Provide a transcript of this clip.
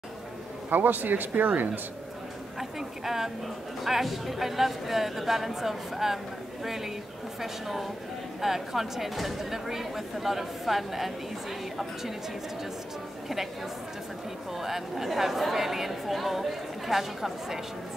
How was the experience? I think I loved the balance of really professional content and delivery with a lot of fun and easy opportunities to just connect with different people and have fairly informal and casual conversations.